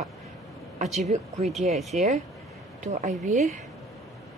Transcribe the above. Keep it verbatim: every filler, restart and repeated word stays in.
আজি বি কৈ দিয়া আছে। তো আহিবি।